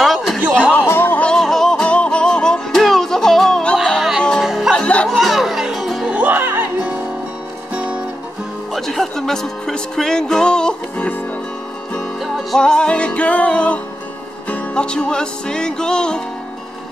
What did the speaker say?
You a hoe. Ho, ho, ho, ho, ho, ho. You's a hoe. Why? I love you. Why? Why'd you have to mess with Kris Kringle? Why, girl? Thought you were single.